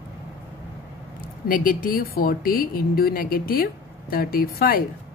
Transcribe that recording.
Negative 40 into negative 35.